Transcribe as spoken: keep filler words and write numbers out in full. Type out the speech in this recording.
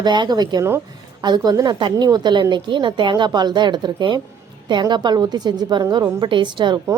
வேக வைக்கணும். அதுக்கு வந்து நான் தண்ணி ஊற்றலை இன்றைக்கி, நான் தேங்காய் பால் தான் எடுத்திருக்கேன். தேங்காய் பால் ஊற்றி செஞ்சு பாருங்கள், ரொம்ப டேஸ்ட்டாக இருக்கும்.